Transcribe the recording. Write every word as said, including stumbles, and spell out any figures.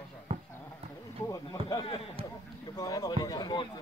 Che poi.